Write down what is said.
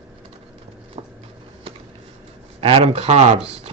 Adam Cobbs,